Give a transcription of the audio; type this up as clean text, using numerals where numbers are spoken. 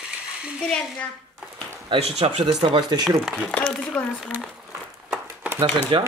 Drewna. A jeszcze trzeba przetestować te śrubki. Ale do czego one służą? Narzędzia?